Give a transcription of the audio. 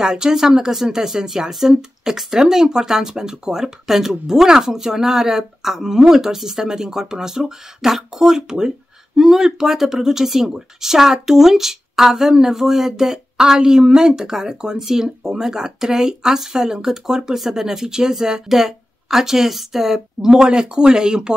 Ce înseamnă că sunt esențiali? Sunt extrem de importanți pentru corp, pentru buna funcționare a multor sisteme din corpul nostru, dar corpul nu-l poate produce singur. Și atunci avem nevoie de alimente care conțin omega-3, astfel încât corpul să beneficieze de aceste molecule importante.